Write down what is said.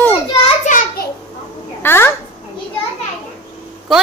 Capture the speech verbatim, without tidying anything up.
हाँ। कौन?